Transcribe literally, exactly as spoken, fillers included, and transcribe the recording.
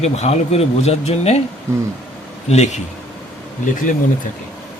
ভালো করে বোঝার জন্যে হুম লিখি, লিখলে মনে থাকে।